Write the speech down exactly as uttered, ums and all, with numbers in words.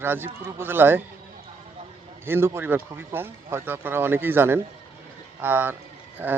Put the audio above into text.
রাজীবপুর উপজেলায় হিন্দু পরিবার খুবই কম, হয়তো আপনারা অনেকেই জানেন। আর।